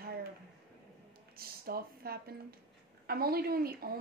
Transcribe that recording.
Entire stuff happened. I'm only doing the